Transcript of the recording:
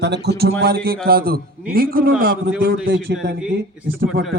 తన కుటుంబానికే కాదు, నీకును నాకు దేవుడు దయచేయడానికి ఇష్టపడ్డాడు.